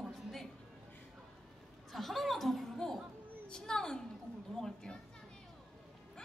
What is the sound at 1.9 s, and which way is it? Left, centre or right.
Chuckle, centre.